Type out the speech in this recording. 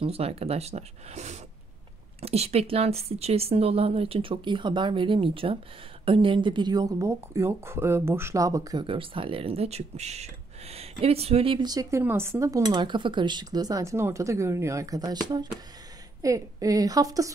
Arkadaşlar. İş beklentisi içerisinde olanlar için çok iyi haber veremeyeceğim. Önlerinde bir yol yok, boşluğa bakıyor görsellerinde çıkmış. Evet, söyleyebileceklerim aslında bunlar. Kafa karışıklığı zaten ortada görünüyor arkadaşlar. Hafta